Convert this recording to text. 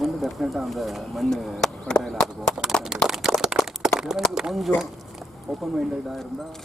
வந்து டெஃபினட்டாக அந்த மண் ஃபர்டைலாக இருக்கும். ஜனங்க கொஞ்சம் ஓப்பன் மைண்டடாக இருந்தால்.